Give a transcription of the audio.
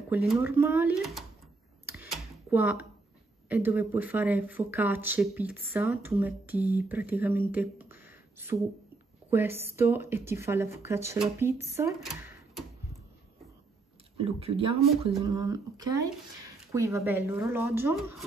Quelli normali. Qua è dove puoi fare focacce, pizza, tu metti praticamente su questo e ti fa la focaccia e la pizza. Lo chiudiamo così non... ok. Qui vabbè l'orologio.